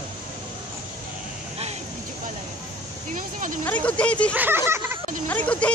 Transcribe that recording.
Video pala yun. Tingnan mo si Madam. Aray ko, Daddy! Aray ko, Daddy!